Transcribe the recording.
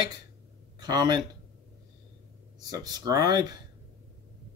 Like, comment, subscribe.